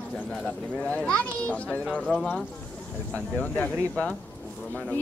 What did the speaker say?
La primera es San Pedro de Roma, el Panteón de Agripa, un romano.